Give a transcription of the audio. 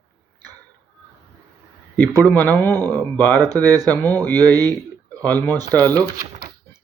ఇప్పుడు మనము భారతదేశము, UAE almost all.